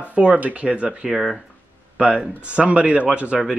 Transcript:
Four of the kids up here, but somebody that watches our videos.